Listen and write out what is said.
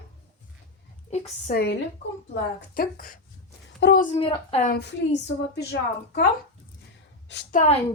XL комплектик. Розмір М, флісова піжамка. Штанці.